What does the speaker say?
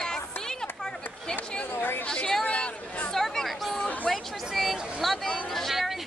Being a part of a kitchen, sharing, serving food, waitressing, loving, sharing.